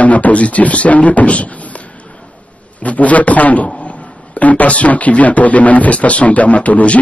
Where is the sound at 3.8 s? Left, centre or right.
Left.